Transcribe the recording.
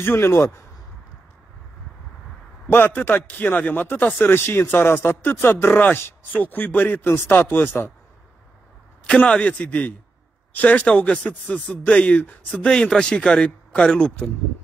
Lor. Bă, atâta chin avem, atâta sărăcie în țara asta, atâția drași s-au cuibărit în statul ăsta, că n-aveți idei. Și ăștia au găsit să dă intra cei care luptă.